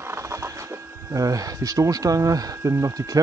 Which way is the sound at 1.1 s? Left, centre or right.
Right.